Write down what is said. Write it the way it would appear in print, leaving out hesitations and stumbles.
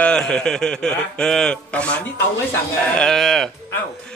อ ประมาณนี้เอาไว้สั่งงาน เออ อ้าว